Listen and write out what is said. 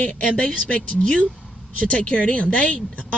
And they expect you should take care of them. They